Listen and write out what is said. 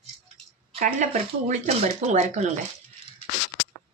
கடலைப்பருப்பு உளுத்தம் பருப்பும் வறுக்கணுங்க.